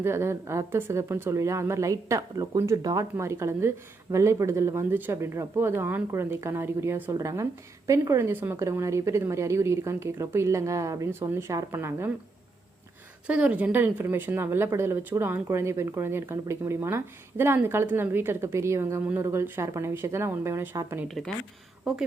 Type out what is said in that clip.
அதாவது ரத்த சிகப்புன்னு சொல்லுவீங்களா, அது மாதிரி லைட்டாக கொஞ்சம் டாட் மாதிரி கலந்து வெள்ளைப்படுதல் வந்துச்சு அப்படின்றப்போ அது ஆண் குழந்தைக்கான அறிகுறியாக சொல்கிறாங்க. பெண் குழந்தையை சுமக்கிறவங்க நிறைய பேர் இது மாதிரி அறிகுறி இருக்கான்னு கேட்குறப்போ இல்லைங்க அப்படின்னு சொல்லி ஷேர் பண்ணாங்க. ஸோ இது ஒரு ஜென்ரல் இன்ஃபர்மேஷன் தான். வெள்ளப்படுதலை வச்சு கூட ஆண் குழந்தை பெண் குழந்தையை கண்டுபிடிக்க முடியுமானா இதெல்லாம் அந்த காலத்தில் நம்ம வீட்டில் இருக்க பெரியவங்க முன்னோர்கள் ஷேர் பண்ண விஷயத்தை நான் one by one share பண்ணிட்டு இருக்கேன். ஓகே.